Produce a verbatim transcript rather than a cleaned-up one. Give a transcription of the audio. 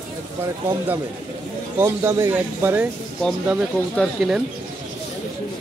একবারে কম দামে, কম দামে, একবারে কম দামে কবুতর কিনেন।